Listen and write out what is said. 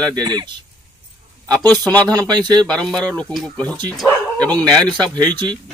ଦିଆଯାଇଛି। ଆପୋଷ ସମାଧାନ ପାଇଁ ସେ ବାରମ୍ବାର ଲୋକଙ୍କୁ କହିଛି ଏବଂ ନ୍ୟାୟ ନିଶାପ ହେଇଛି।